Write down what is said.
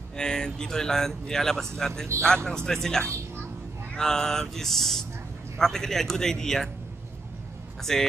And dito nila nilalabas nila lahat ng stress nila. Which is practically a good idea. Kasi